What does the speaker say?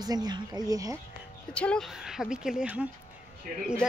यहाँ का ये है। तो चलो अभी के लिए हम इधर।